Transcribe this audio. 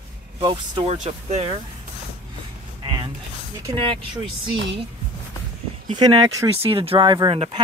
Both storage up there, and you can actually see the driver and the